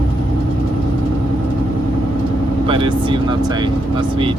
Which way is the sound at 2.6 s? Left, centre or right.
Centre.